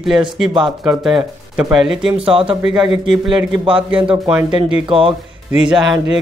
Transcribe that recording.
Players की बात करते हैं। तो पहली टीम साउथ अफ्रीका के की प्लेयर की बात करें तो Quinton de Kock, Reeza.